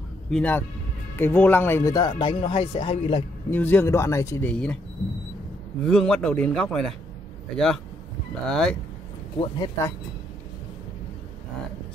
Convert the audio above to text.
Vì là cái vô lăng này người ta đánh nó sẽ hay bị lệch. Nhưng riêng cái đoạn này chị để ý này, gương bắt đầu đến góc này này, thấy chưa? Đấy, cuộn hết tay. Đấy.